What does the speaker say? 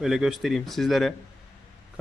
Böyle göstereyim sizlere.